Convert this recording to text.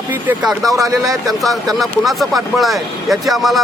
ते कागदावर आलेलं आहे. त्यांना कुणाचं पाठबळ आहे याची आम्हाला.